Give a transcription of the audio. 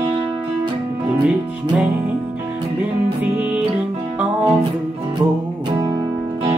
The rich man been feeding off the poor.